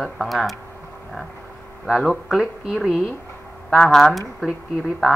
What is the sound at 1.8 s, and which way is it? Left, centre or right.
Speech, centre.